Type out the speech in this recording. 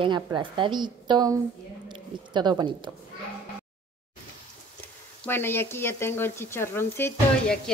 Bien aplastadito y todo bonito. Bueno, y aquí ya tengo el chicharroncito y aquí